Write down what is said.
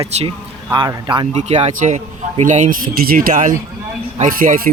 আর ডান দিকে আছে Reliance digital, ICICI.